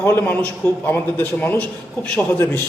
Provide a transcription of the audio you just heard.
তাহলে মানুষ খুব, আমাদের দেশের মানুষ খুব সহজে বিশ্বাস।